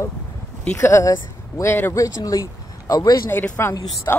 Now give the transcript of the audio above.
Because where it originally originated from, you stole.